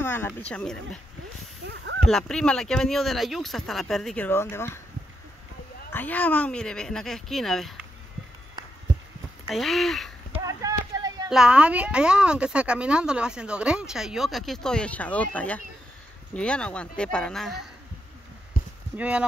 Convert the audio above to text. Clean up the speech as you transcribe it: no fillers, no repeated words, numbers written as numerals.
Va la picha, miren, ve. La prima, la que ha venido de la Yuxa, hasta la perdí, quiero ver dónde va. Allá van, mire, ve, en aquella esquina, ve. Allá. La Abby, allá van, que está caminando, le va haciendo grencha. Y yo que aquí estoy echadota ya. Yo ya no aguanté para nada. Yo ya no.